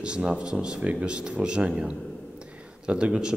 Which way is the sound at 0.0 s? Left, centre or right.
Centre.